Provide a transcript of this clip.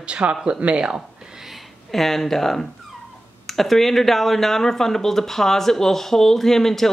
Chocolate male. And a $300 non-refundable deposit will hold him until